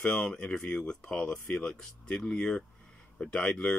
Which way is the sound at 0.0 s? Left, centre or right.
Centre.